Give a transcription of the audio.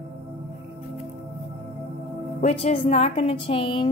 Which is not going to change.